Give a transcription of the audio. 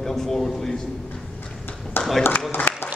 Come forward, please. Michael.